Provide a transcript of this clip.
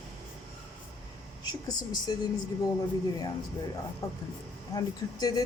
Şu kısım istediğiniz gibi olabilir yalnız böyle bakın. Hani kürkte de.